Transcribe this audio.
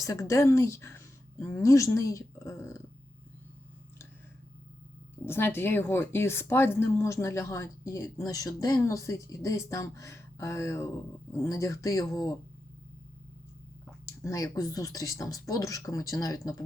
Повсякденний, ніжний. Знаєте, я його і спать з ним можна лягати, і на щодень носити, і десь там надягти його на якусь зустріч там з подружками, чи навіть на